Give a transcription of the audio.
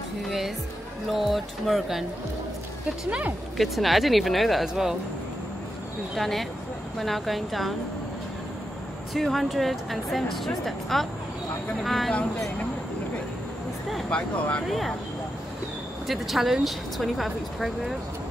Who is Lord Murugan. Good to know. Good to know. I didn't even know that as well. We've done it. We're now going down. 272 steps up. And it's there. So yeah. Did the challenge, 25 weeks pregnant.